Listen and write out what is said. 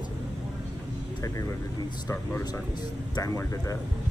Technically, they didn't start motorcycles. Daimler did that.